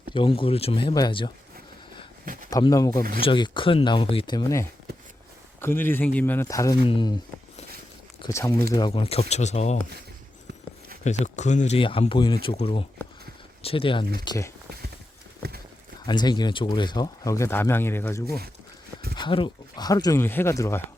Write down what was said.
연구를 좀 해봐야죠. 밤나무가 무지하게 큰 나무이기 때문에 그늘이 생기면 다른 그 작물들하고는 겹쳐서, 그래서 그늘이 안 보이는 쪽으로 최대한 이렇게 안 생기는 쪽으로 해서, 여기가 남향이래 가지고 하루 종일 해가 들어와요.